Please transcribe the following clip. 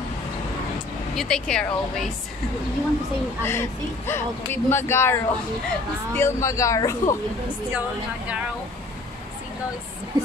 You take care always. You want to say a message about With Magaro. Still Magaro. Still Magaro. Single is.